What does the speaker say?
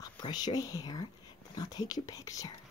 I'll brush your hair, then I'll take your picture.